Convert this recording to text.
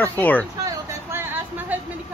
For? Child. That's why I asked my husband to come.